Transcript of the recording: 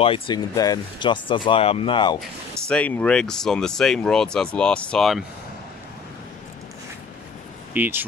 Whiting then, just as I am now. Same rigs on the same rods as last time. Each